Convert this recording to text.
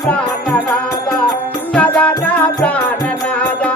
ప్రాణనాద నదన ప్రాణనాద.